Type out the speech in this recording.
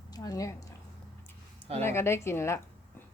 อันนี้ แม่ก็ได้กิ๋นละ